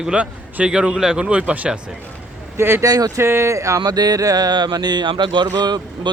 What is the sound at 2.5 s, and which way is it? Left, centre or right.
Speech, right.